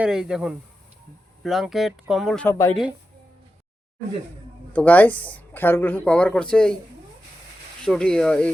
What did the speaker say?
এই দেখুন ব্ল্যাঙ্কেট কম্বল সব বাইরে। তো গাইস খ্যারগুলোকে কভার করছে এই চটি, এই।